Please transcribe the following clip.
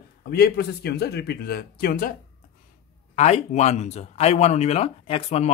अब यही प्रोसेस के हुन्छ? रिपिट हुन्छ। के हुन्छ? I1 हुन्छ। I1 हुने बेलामा एक्स वानमा।